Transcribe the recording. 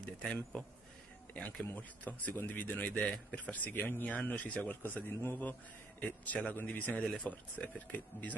Tempo e anche molto, si condividono idee per far sì che ogni anno ci sia qualcosa di nuovo e c'è la condivisione delle forze, perché bisogna.